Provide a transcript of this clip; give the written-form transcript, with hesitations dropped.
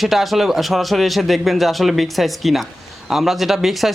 সেটা আসলে সরাসরি এসে দেখবেন যে আসলে বিগ সাইজ কিনা। আমরা যেটা বিগ সাইজ।